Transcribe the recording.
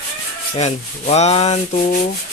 Yan. 1, 2,